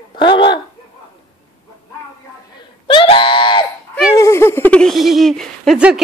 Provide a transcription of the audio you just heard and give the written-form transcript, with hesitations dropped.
Mama! Mama! It's okay.